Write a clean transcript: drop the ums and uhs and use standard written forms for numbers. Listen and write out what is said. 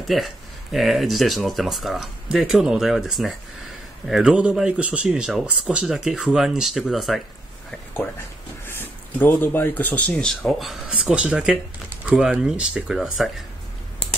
て、自転車乗ってますから。で、今日のお題はですね、ロードバイク初心者を少しだけ不安にしてください。はい、これ。ロードバイク初心者を少しだけ不安にしてください。